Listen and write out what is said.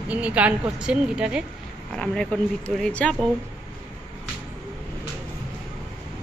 ইনি গান করছেন গিটারে, আর আমরা এখন ভিতরে যাব।